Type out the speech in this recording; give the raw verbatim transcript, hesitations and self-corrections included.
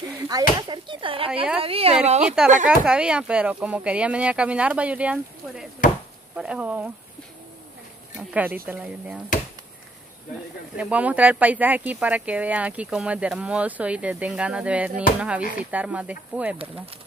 Allá cerquita de la Allá casa había, cerquita de la casa había, pero como querían venir a caminar, va Julián. Por eso. Por eso vamos. La carita de la Julián. Les voy a mostrar el paisaje aquí para que vean aquí cómo es de hermoso y les den ganas de venirnos a visitar más después, ¿verdad?